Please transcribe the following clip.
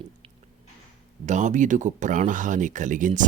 దావీదుకు ప్రాణహాని కలిగించ.